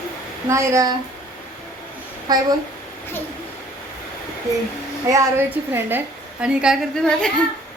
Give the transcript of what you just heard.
नायरा, हाय बोल. हे आरोहीची फ्रेंड आहे आणि ही काय करते माहिती?